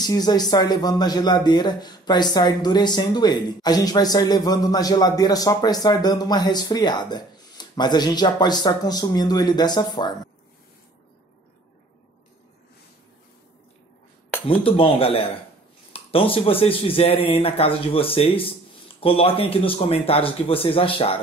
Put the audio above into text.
Precisa estar levando na geladeira para estar endurecendo ele. A gente vai estar levando na geladeira só para estar dando uma resfriada. Mas a gente já pode estar consumindo ele dessa forma. Muito bom, galera. Então, se vocês fizerem aí na casa de vocês, coloquem aqui nos comentários o que vocês acharam.